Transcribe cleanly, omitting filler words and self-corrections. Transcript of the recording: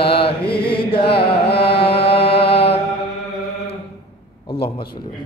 Allahumma shalli.